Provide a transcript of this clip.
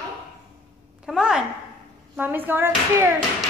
Come on. Mommy's going upstairs.